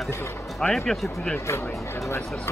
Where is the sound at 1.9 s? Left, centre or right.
Left.